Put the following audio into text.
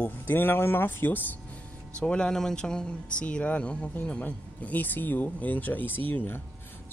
Tinignan ko yung mga fuse. So wala naman siyang sira, no? Okay naman. Yung ECU, ayun siya, ECU niya.